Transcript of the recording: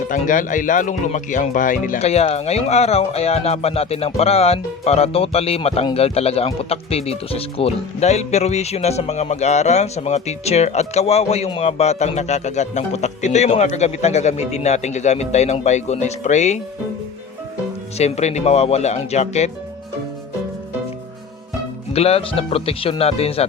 Natanggal ay lalong lumaki ang bahay nila. Kaya ngayong araw ay hanapan natin ng paraan para totally matanggal talaga ang putakti dito sa school. Dahil perwisyo na sa mga mag-aaral, sa mga teacher at kawawa yung mga batang nakakagat ng putakti. Ito yung mga kagamitan gagamitin natin. Gagamit tayo ng Baygon na spray. Siyempre hindi mawawala ang jacket. Gloves na proteksyon natin sa